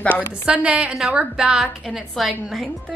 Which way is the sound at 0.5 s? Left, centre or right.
Centre.